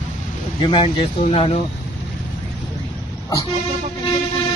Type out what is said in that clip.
Demand చేస్తున్నాను.